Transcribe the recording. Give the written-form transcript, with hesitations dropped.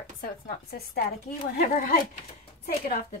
So it's not so staticky whenever I take it off the